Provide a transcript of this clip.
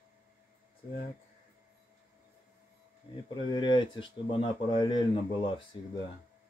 Так. И проверяйте, чтобы она параллельно была всегда.